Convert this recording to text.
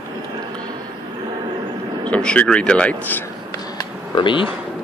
Some sugary delights for me.